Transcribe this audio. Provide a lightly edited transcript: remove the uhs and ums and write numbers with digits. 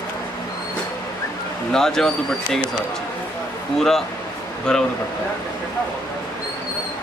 लाजवाब दुपट्टे के साथ जी, पूरा भरा हुआ दुपट्टा।